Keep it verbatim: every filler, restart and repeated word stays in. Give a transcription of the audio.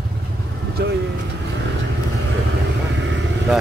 Chơi. Rồi.